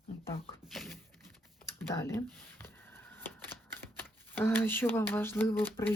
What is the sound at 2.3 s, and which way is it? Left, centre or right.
Typewriter, centre.